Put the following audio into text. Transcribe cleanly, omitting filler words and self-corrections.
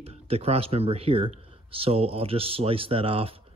The cross member here, so I'll just slice that off.